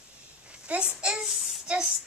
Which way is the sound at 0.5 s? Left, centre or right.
Right.